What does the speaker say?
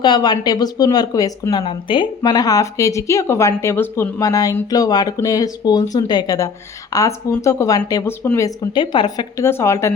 ఒక 1 table spoon వరకు వేసుకున్నాను అంతే. మన హాఫ్ కేజీకి ఒక 1 టేబుల్ స్పూన్, మన ఇంట్లో వాడుకునే స్పూన్స్ ఉంటాయి కదా, ఆ స్పూన్తో ఒక 1 టేబుల్ స్పూన్ వేసుకుంటే పర్ఫెక్ట్గా సాల్ట్.